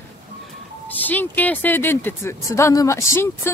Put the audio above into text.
新京成電鉄津田沼、新津